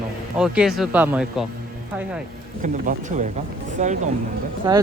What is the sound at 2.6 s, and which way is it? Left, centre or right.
Speech, right.